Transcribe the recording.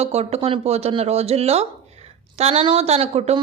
కొట్టుకొని పోతున్న రోజుల్లో తనను తన కుటుంబ.